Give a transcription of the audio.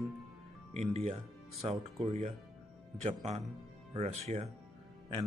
India, South Korea, Japan, Russia and